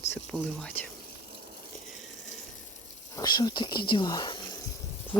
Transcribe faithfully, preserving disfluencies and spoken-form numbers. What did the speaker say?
Це поливати. Так що такі діла.